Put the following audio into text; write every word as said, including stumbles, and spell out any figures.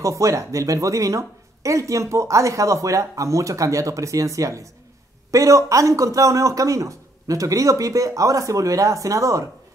Fuera del verbo divino, el tiempo ha dejado afuera a muchos candidatos presidenciales. Pero han encontrado nuevos caminos. Nuestro querido Pipe ahora se volverá senador.